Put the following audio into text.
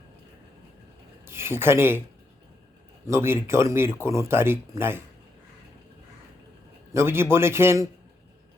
সেখানে নবীর জন্মের কোনো তারিখ নাই। নবীজি বলেছেন।